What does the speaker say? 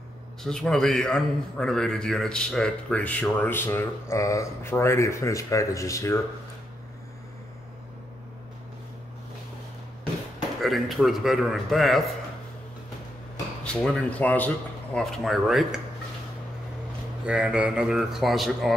This is one of the unrenovated units at Grayshores. A variety of finished packages here. Heading toward the bedroom and bath. It's a linen closet off to my right, and another closet off